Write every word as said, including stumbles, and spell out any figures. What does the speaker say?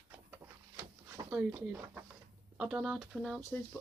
Oh, you did. I don't know how to pronounce these, but